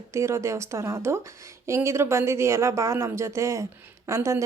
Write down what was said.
ಇರೋ ದೇವಸ್ಥಾನ ಅದು. ಹೆಂಗಿದ್ರು ಬಂದಿದೀಯಲ್ಲ, ಬಾ ನಮ್ಮ ಜೊತೆ ಅಂತಂದು.